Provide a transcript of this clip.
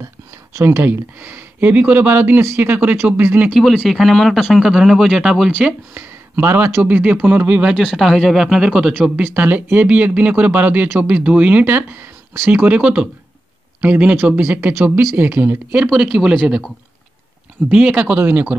সংখ্যাগুলো। এবি করে 12 দিনে, সি একা করে 24 দিনে। কি বলেছে? এখানে এমন একটা সংখ্যা ধরে নেবো যেটা বলছে 12 আর 24 দিয়ে পুনর্বিভাজ্য, সেটা হয়ে যাবে আপনাদের কত? 24। তাহলে এ বি একদিনে করে 12 দিয়ে 24 2 ইউনিট, আর সি করে কত একদিনে 24 একে 24 1 ইউনিট। এরপরে কি বলেছে দেখো, বি একা কত দিনে করবে?